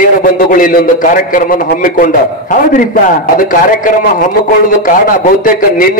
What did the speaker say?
ಬಂಧುಗಳು ಇಲ್ಲೊಂದು ಕಾರ್ಯಕ್ರಮವನ್ನು ಹಮ್ಮಿಕೊಂಡ. ಹೌದ್ರಿಪ್ಪ. ಅದು ಕಾರ್ಯಕ್ರಮ ಹಮ್ಮಿಕೊಳ್ಳುವುದು ಕಾರಣ ಬಹುತೇಕ ನಿನ್ನೆ.